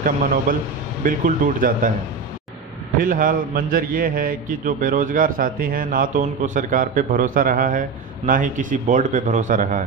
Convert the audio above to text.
का मनोबल बिल्कुल टूट जाता है। फिलहाल मंजर ये है कि जो बेरोज़गार साथी हैं, ना तो उनको सरकार पे भरोसा रहा है, ना ही किसी बोर्ड पे भरोसा रहा है।